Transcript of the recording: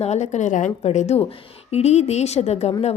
4ನೇ ರ್ಯಾಂಕ್ ಪಡೆದು ಇಡೀ ದೇಶದ ಗಮನ.